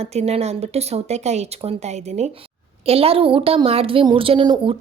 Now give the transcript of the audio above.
ತಿನ್ನೋಣ ಅಂದ್ಬಿಟ್ಟು ಸೌತೆಕಾಯಿ ಹೆಚ್ಕೊತಾ ಇದ್ದೀನಿ. ಎಲ್ಲರೂ ಊಟ ಮಾಡಿದ್ವಿ, ಮೂರು ಜನನೂ ಊಟ.